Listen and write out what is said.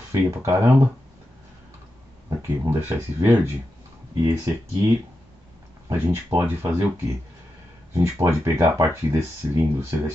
Feia pra caramba. Aqui, vamos deixar esse verde. E esse aqui, a gente pode fazer o quê? A gente pode pegar a partir desse cilindro,